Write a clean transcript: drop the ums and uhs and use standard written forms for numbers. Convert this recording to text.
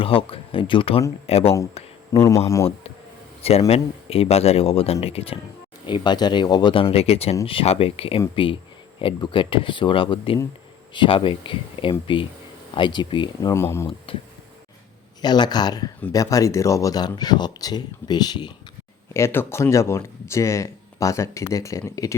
হক জুঠন এবং নূর মোহাম্মদ চেয়ারম্যান এই বাজারে অবদান রেখেছেন। এই বাজারে অবদান রেখেছেন সাবেক এমপি অ্যাডভোকেট সোহরাবুদ্দিন, সাবেক এমপি আইজিপি নূর মোহাম্মদ। এলাকার ব্যাপারীদের অবদান সবচেয়ে বেশি। এতক্ষণ যাবৎ যে বাজারটি দেখলেন এটি।